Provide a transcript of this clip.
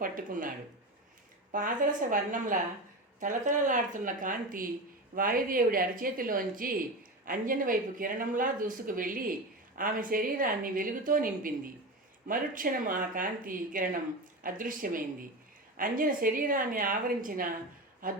పట్టుకున్నాడు. పాదరస వర్ణంలా తళతళలాడుతున్న కాంతి వాయుదేవుడి అరచేతిలోంచి అంజన వైపు కిరణంలా దూసుకు వెళ్ళి ఆమె శరీరాన్ని వెలుగుతో నింపింది. మరుక్షణం ఆ కాంతి కిరణం అదృశ్యమైంది. అంజన శరీరాన్ని ఆవరించిన.